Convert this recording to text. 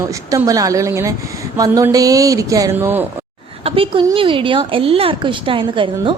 ഇഷ്ടം പോലെ ആളുകൾ ഇങ്ങനെ വന്നുകൊണ്ടേയിരിക്കായിരുന്നു. അപ്പോൾ ഈ കുഞ്ഞു വീഡിയോ എല്ലാവർക്കും ഇഷ്ടമായെന്ന് കരുതുന്നു.